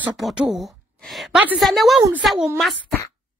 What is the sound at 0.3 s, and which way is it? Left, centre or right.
Speech, centre.